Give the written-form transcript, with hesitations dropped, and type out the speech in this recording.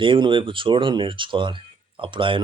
దేవుని వైపు చూడడం నేర్చుకోవాలి. అప్పుడు ఆయన.